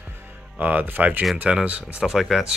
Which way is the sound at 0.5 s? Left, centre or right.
Right.